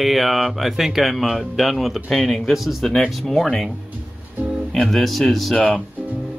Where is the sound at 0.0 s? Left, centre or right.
Centre.